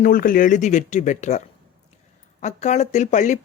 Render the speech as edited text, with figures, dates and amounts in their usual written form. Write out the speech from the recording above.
நூல்கள் எழுதி வெற்றி பெற்றார். அக்காலத்தில் பள்ளி.